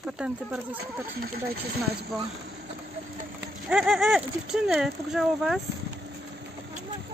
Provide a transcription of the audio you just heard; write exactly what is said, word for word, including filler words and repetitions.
Patenty bardziej skuteczne, to dajcie znać, bo... E, e, e, dziewczyny, pogrzało was?